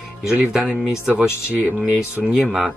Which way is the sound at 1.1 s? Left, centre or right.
Left.